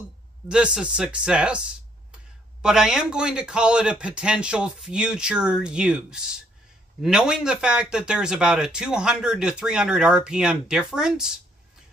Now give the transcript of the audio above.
This a success, but I am going to call it a potential future use. Knowing the fact that there's about a 200 to 300 RPM difference,